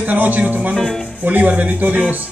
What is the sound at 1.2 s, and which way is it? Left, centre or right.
Speech, right.